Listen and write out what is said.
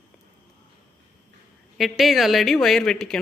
8.25 அடி ஒயர் வெட்டிக்கணும்.